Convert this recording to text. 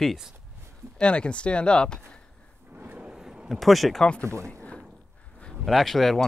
Piece. And I can stand up and push it comfortably. But actually I'd want